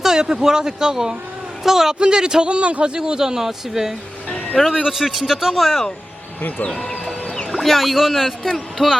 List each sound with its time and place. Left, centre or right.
0.0 s speech: centre
2.0 s speech: right
3.0 s speech: centre
7.5 s speech: centre
8.4 s speech: centre